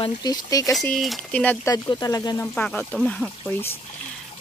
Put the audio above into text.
150 kasi tinadtad ko talaga ng pakaw to mga kuys.